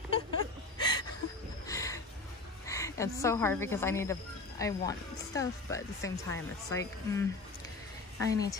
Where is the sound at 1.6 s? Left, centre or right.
Centre.